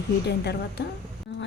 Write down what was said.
Heat అయిన తర్వాత.